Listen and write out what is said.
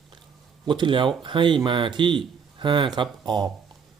งวดที่แล้วให้มาที่ 5 ครับออก